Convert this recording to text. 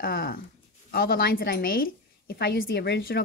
all the lines that I made. If I use the original